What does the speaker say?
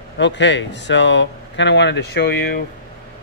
Okay, so kind of wanted to show you.